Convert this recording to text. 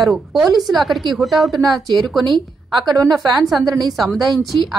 పోలీసులు అక్కడికి హుటాహుటిన చేరుకుని అక్కడ ఉన్న ఫ్యాన్స్ అందరినీ సముదాయించి.